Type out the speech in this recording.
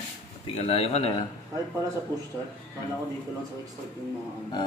Tingnan na yung ano eh. Kahit pala sa push start, kala ko dito lang sa kickstart yung mga ano.